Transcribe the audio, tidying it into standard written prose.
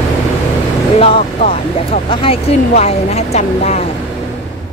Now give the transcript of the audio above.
รอก่อนเดี๋ยวเขาก็ให้ขึ้นไวนะคะจำได้